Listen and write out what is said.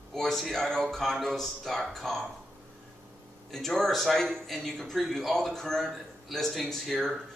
boiseidahocondos.com. Enjoy our site, and you can preview all the current listings here.